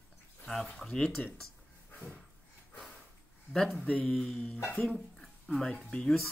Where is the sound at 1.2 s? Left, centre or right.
Left.